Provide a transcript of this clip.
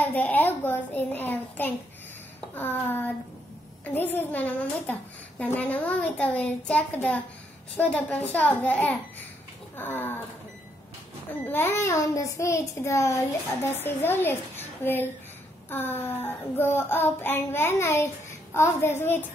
The air goes in air tank. This is manometer. The manometer will show the pressure of the air. When I on the switch, the scissor lift will go up, and when I off the switch,